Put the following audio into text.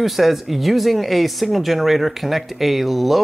Says, using a signal generator, connect a low